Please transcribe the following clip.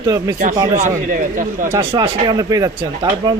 তো মিস্ত্রি ফাউন্ডেশন 480 টাকা, 480 টাকা আপনি পেয়ে যাচ্ছেন। তারপর।